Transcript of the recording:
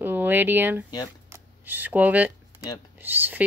Ledian. Yep. Skwovet. Yep.